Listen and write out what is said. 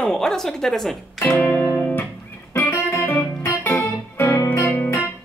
Olha só que interessante.